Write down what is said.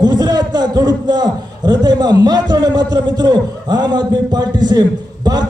ગુજરાતના ખેડૂતના હૃદયમાં માત્ર ને માત્ર મિત્રો આમ આદમી પાર્ટી છે. ભારતીય.